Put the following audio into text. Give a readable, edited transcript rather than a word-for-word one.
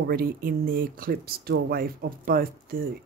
Already in the eclipse doorway of both the